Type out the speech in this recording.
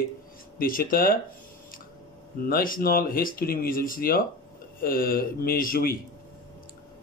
دي چتا National History Museum ya مێژووی.